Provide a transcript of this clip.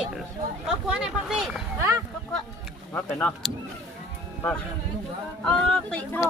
Có khóa này phong gì? Hả? Có khóa. Nó phải nó. Tị.